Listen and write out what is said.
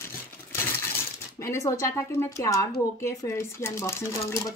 मैंने सोचा था कि मैं तैयार होके फिर इसकी अनबॉक्सिंग करूँगी, बट।